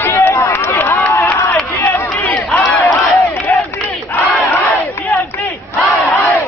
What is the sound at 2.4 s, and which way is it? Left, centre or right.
Speech, centre.